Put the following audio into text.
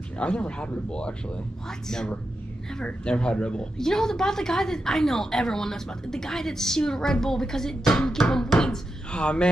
I've never had Red Bull, actually. What? Never. Never. Never had Red Bull. You know about the guy that I know everyone knows about the guy that sued Red Bull because it didn't give him wings. Oh man.